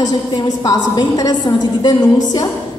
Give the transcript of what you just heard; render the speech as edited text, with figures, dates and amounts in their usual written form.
A gente tem um espaço bem interessante de denúncia.